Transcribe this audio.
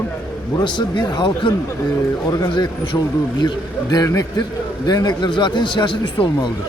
Burası bir halkın organize etmiş olduğu bir dernektir. Dernekler zaten siyaset üstü olmalıdır.